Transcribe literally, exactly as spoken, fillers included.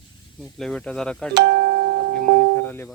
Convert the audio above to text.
इथल्या विटा जरा काढल्या, आपली मनी फिरायली बघा.